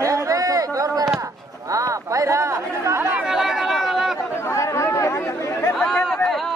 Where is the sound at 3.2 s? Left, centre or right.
Centre.